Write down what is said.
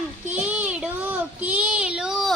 కీడు, కీలు.